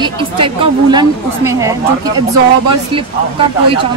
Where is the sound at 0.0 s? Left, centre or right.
Centre.